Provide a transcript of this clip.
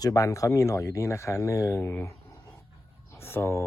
จุบันเขามีหน่ออยู่นี่นะคะ1 2